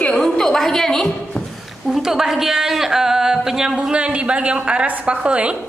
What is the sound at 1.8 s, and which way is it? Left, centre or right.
A woman's voice, centre.